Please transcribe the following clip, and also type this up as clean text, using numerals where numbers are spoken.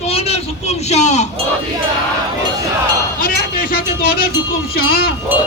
दोनच हुकुमशाह. अरे, देशाचे दोनच हुकुमशाह.